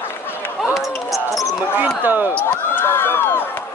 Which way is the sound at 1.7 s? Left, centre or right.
Right.